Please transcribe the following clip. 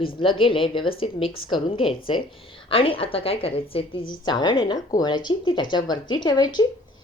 भिजलं गेलं आहे, व्यवस्थित मिक्स करून घ्यायचं आहे. आणि आता काय करायचं आहे, ती जी चाळण आहे ना कोहळ्याची, ती त्याच्यावरती ठेवायची.